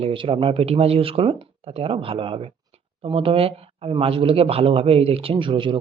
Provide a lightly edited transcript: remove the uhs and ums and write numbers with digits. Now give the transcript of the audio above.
লেগেছিলো। আপনারা পেটি মাছ ইউজ করবেন, তাতে আরও ভালো হবে। তো প্রথমে আমি মাছগুলোকে ভালোভাবে এই দেখছেন ঝুরো ঝুরো।